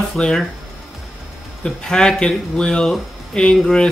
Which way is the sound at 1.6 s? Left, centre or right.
Centre.